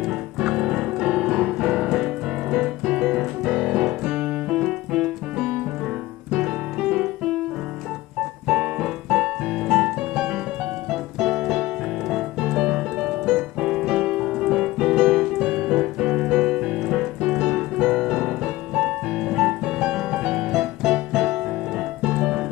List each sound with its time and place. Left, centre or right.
0.4 s piano: centre
4.6 s keyboard: centre
6.3 s music: centre
8.5 s keyboard: centre
10.9 s piano: centre
12.5 s keyboard: centre
17.2 s piano: centre
21.1 s keyboard: centre
22.2 s piano: centre